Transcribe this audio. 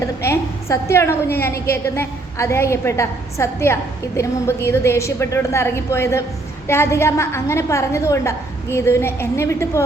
സത്യമാണോ കുഞ്ഞെ ഞാനീ കേൾക്കുന്നത്? അതേ അയ്യപ്പേട്ട, സത്യ. ഇതിനു മുമ്പ് ഗീതു ദേഷ്യപ്പെട്ടിവിടുന്ന് ഇറങ്ങിപ്പോയത് രാധികാമ്മ അങ്ങനെ പറഞ്ഞതുകൊണ്ടാണ് ഗീതുവിന് എന്നെ വിട്ടു.